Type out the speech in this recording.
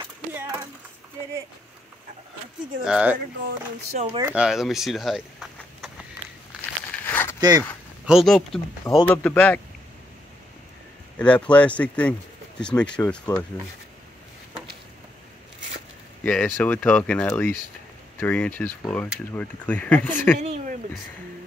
Yeah, I just did it. I think it looks better gold than silver. All right, let me see the height. Dave, hold up the back of that plastic thing. Just make sure it's flush. Right? Yeah, so we're talking at least 3 inches, 4 inches worth of clearance. That's a mini Rubik's Cube.